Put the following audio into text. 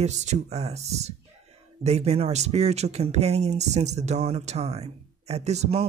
Gifts to us. They've been our spiritual companions since the dawn of time. At this moment,